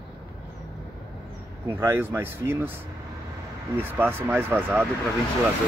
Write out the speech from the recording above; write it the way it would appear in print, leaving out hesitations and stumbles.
Com raios mais finos e espaço mais vazado para ventilação.